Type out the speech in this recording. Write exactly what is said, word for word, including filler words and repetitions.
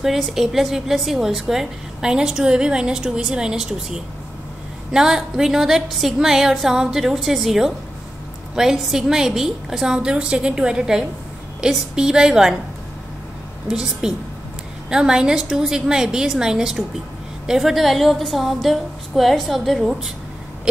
Square is a plus b plus c whole square minus two A B minus two B C minus two C A. Now we know that sigma a or sum of the roots is zero, while sigma A B or sum of the roots taken two at a time is p by one, which is p. Now minus two sigma A B is minus two p. Therefore the value of the sum of the squares of the roots